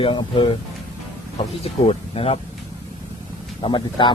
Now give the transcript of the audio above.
มืองอำเภอ เขาคิชฌกูฏนะครับ เรามาติดตาม